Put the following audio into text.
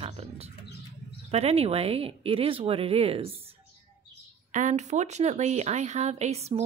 Happened. But anyway, it is what it is. And fortunately, I have a small